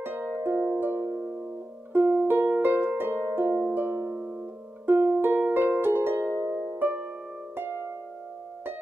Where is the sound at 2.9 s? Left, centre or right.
Right.